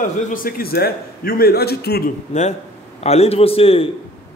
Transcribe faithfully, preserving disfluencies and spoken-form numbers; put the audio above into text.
Vezes você quiser. E o melhor de tudo, né? Além de você